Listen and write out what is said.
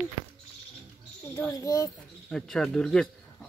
दुर्गेश। अच्छा, दुर्गेश।